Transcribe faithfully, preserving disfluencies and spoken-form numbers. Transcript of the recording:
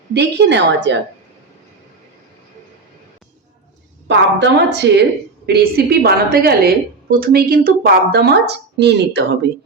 দেখে নেওয়া যাক। পাবদা মাছের রেসিপি বানাতে গেলে প্রথমেই কিন্তু পাবদা মাছ নিয়ে নিতে হবে।